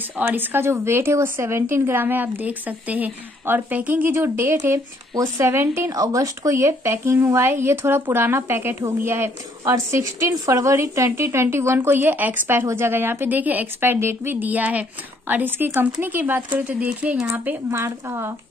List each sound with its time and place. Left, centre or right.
0.2 s a woman's voice: right
5.9 s a woman's voice: right; by 17.3 s centre
17.3 s speech: right